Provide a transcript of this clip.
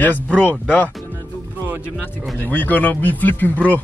Yes, bro. Da. Gonna do bro gymnastics today. We gonna be flipping, bro.